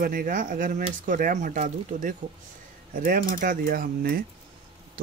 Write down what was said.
बनेगा। अगर मैं इसको रैम हटा दूँ तो देखो रैम हटा दिया हमने।